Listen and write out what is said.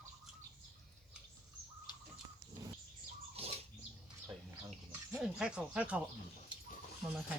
ไข่มันหั่งกิน ไข่เขา ไข่เขา มันมาไข่